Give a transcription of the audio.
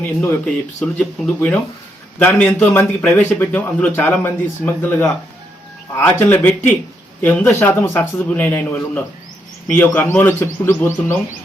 ఎన్నో యొక్క ఎపిసోడ్లు చెప్పుకుంటూ పోయినాం. దాని మీద ఎంతో మందికి ప్రవేశపెట్టాం. అందులో చాలా మంది సుమగ్ధులుగా ఆచరణలో పెట్టి 100% సక్సెస్ఫుల్ అయిన వాళ్ళు ఉన్నారు. మీ యొక్క అనుభవంలో చెప్పుకుంటూ పోతున్నాం.